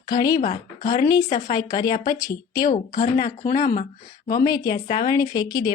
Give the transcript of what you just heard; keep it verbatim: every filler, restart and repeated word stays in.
ઘણીવાર ઘરની સફાઈ કર્યા પછી તેઓ ઘરના ખૂણામાં ગમે ત્યાં સાવરણી ફેંકી દે.